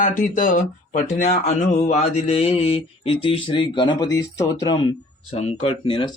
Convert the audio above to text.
मराठीत पठण्या अनुवादिले. इति श्री गणपती स्तोत्रम. संकट निरसन.